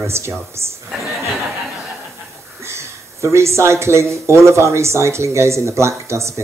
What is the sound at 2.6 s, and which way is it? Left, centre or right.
Speech, right.